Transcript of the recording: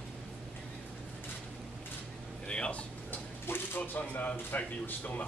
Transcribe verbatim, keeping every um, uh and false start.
Anything else? What are your thoughts on uh, the fact that you were still in the